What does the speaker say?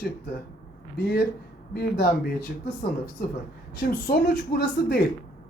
Çıktı. 1, 1'den 1 çıktı, sınıf 0. Şimdi sonuç burası değil.